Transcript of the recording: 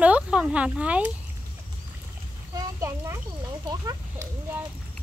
Nước không hả thấy? Trên nó thì mẹ sẽ phát hiện ra.